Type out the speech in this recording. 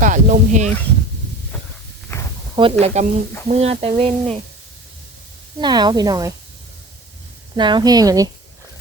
กาศลมแฮง หดแล้วก็เมื่อแต่เว้นนี่ หนาวพี่น้องเอ้ย หนาวแฮงอันนี้